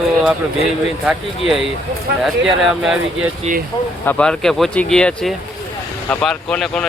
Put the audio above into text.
તો આપણે બે બે થાકી ગયા છીએ અને અત્યારે અમે આવી ગયા છીએ, આ પાર્કે પહોંચી ગયા છીએ. આ પાર્ક કોને કોને?